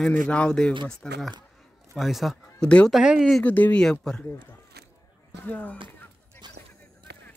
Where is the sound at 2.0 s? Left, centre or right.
Centre.